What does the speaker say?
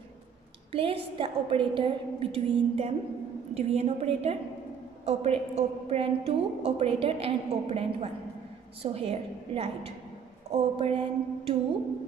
Place the operator between them, division operator, operand 2 operator and operand 1. So here write operand 2.